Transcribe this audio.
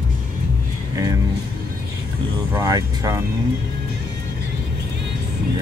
In right turn.